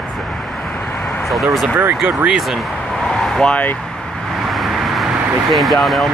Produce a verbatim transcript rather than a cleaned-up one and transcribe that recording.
So there was a very good reason why they came down Elm.